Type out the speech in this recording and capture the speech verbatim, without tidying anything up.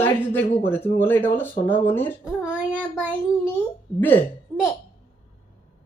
Light দিয়ে দেখবো পরে। তুমি বলো, এটা বলো, সোনামণির বে। বে।